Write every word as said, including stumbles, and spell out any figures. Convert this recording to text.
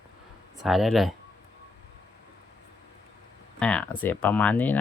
ใส่ได้เลย อ่าเสียบประมาณนี้นะ